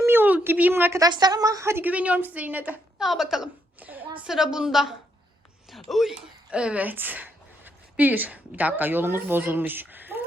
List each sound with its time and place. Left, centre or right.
0.0 s a sound: right
0.4 s speech: right
0.7 s a woman's voice: right
0.9 s a woman's voice: right
1.9 s a woman's voice: right
3.0 s a woman's voice: centre
3.8 s a sound: right
4.3 s a woman's voice: centre
6.5 s a woman's voice: centre
6.8 s speech: right